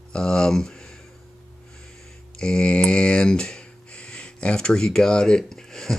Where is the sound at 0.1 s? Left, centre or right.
Centre.